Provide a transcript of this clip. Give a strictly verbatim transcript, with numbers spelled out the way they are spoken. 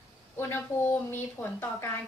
อุณหภูมิมีผลต่อการ